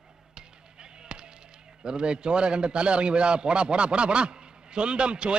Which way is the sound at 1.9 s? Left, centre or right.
Right.